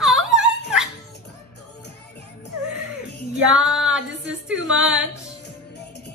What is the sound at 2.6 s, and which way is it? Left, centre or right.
Music, left.